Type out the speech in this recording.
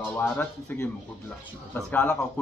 Wa a yɛrɛ tɛ se k'i mako dilan, parce que Ala ka ko.